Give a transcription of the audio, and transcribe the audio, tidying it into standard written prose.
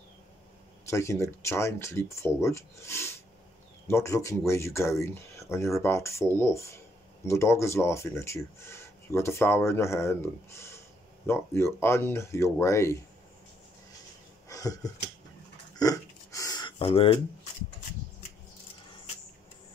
Taking the giant leap forward, not looking where you're going, and you're about to fall off. And the dog is laughing at you. You've got the flower in your hand, and you're on your way. And then